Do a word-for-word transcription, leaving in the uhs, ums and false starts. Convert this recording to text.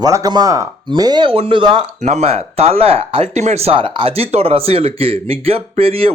வழக்கமா மே ஒன்று தான் நம்ம தலை அல்டிமேட் சார் அஜித்தோட ரசிகர்களுக்கு மிகப்பெரிய.